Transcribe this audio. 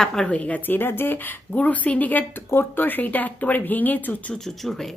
ব্যাপার হয়ে গেছে। এরা যে গ্রুপ সিন্ডিকেট করতো সেইটা একেবারে ভেঙে চুচুর চুচুর হয়ে গেছে।